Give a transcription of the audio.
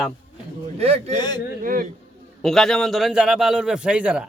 উনকা যেমন ধরেন যারা বালুর ব্যবসায়ী যারা।